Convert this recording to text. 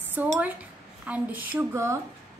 Salt and sugar.